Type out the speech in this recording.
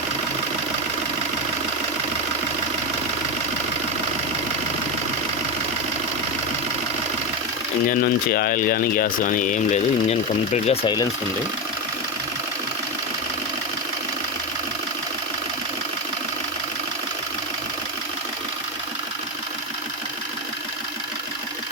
Engine నుంచి oil కానీ gas కానీ ఏం లేదు. ఇంజన్ కంప్లీట్గా సైలెన్స్ ఉంది.